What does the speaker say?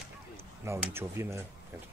N-au nicio vină pentru.